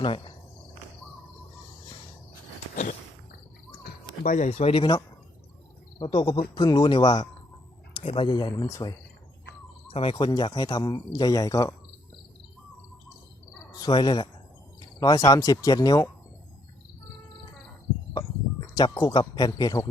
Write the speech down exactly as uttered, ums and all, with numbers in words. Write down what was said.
หน่อย ใบใหญ่สวยดีพี่น้อง เราโตก็เพิ่งเพิ่งรู้นี่ว่า ไอ้ใบใหญ่ๆนี่มันสวย ทำไมคนอยากให้ทำใหญ่ ๆ ก็ สวยเลยแหละ ร้อยสามสิบเจ็ดนิ้ว จับคู่กับแผ่นเพจหก